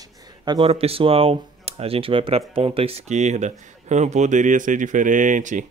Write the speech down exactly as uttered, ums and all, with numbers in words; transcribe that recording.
Agora, pessoal, a gente vai para a ponta esquerda. Não poderia ser diferente.